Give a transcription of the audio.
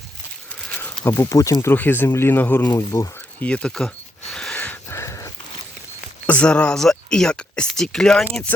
Або потім трохи землі нагорнуть, бо є така зараза, як стекляниця.